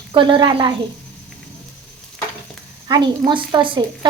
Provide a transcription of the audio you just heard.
Colour आला आहे आणि मस्त असे.